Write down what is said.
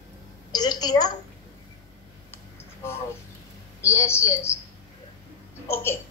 Is it clear? Yes. Okay.